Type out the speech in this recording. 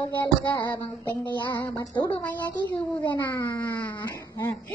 Lega, Bang Tengaya, Matudu maya ki hubudena.